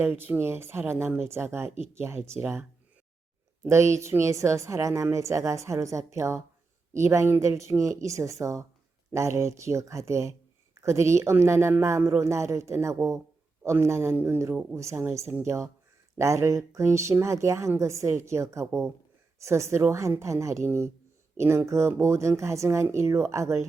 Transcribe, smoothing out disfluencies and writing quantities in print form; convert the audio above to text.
중에 살아남을 자가 있게 할지라. 너희 중에서 살아남을 자가 사로잡혀 이방인들 중에 있어서 나를 기억하되 그들이 엄난한 마음으로 나를 떠나고 엄난한 눈으로 우상을 섬겨 나를 근심하게 한 것을 기억하고 스스로 한탄하리니 이는 그 모든 가증한 일로 악을.